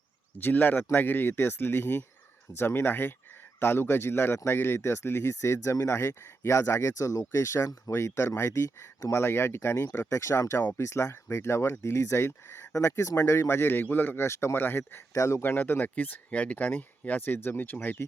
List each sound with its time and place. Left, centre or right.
0.3 s speech: left
7.3 s speech: left
12.7 s speech: left
14.3 s speech: left
15.1 s speech: left
15.4 s speech: left